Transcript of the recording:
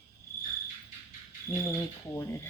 มีมือมีโคเนี่ย